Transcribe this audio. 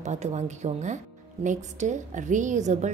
பார்த்து வாங்கிக்கோங்க. Next reusable.